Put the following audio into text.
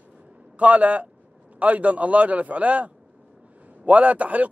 قال أيضا الله جل في علاه: ولا تحرقوا.